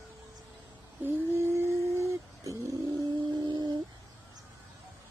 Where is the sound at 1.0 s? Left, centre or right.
Right.